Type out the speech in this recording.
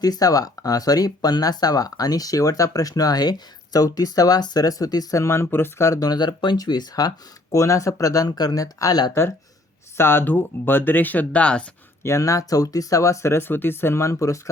30वा, sorry, 50वा आणि शेवटचा प्रश्न आहे, 34वा सरस्वती सन्मान पुरस्कार 2025 हा कोणास प्रदान करण्यात आला? तर साधू भद्रेश दास यांना 34वा सरस्वती सन्मान पुरस्कार.